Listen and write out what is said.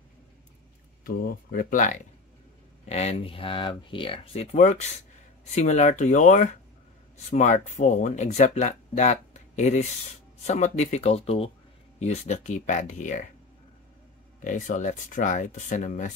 To reply. And we have here. So it works similar to your smartphone, except that it is somewhat difficult to use the keypad here. Okay, so let's try to send a message.